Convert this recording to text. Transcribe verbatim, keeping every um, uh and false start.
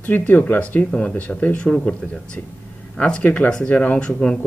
তৃতীয় ক্লাসটি তোমাদের সাথে শুরু করতে যাচ্ছি। আজকের ক্লাসে যারা অংশগ্রহণ।